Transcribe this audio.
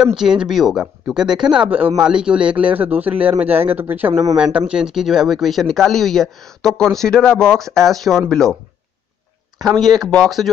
Change भी होगा, क्योंकि देखें ना, अब मालिक्यूल एक लेयर से दूसरी लेयर में जाएंगे तो पीछे हमने मोमेंटम चेंज की जो है वो इक्वेशन निकाली हुई है। तो consider a box as shown below, हम ये एक बॉक्स जो